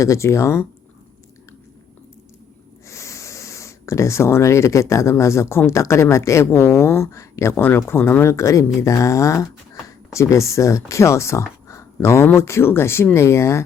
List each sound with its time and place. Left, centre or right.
0.0 s speech: left
2.8 s speech: left
8.3 s speech: left